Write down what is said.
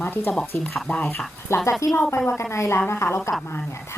ารถที่จะบอกทีมขับได้ค่ะ หลังจากที่เราไปวากาไนแล้วนะคะ เรากลับมาเนี่ย